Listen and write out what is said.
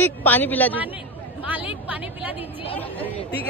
पानी पिला दीजिए। मालिक पानी पिला दीजिए। ठीक.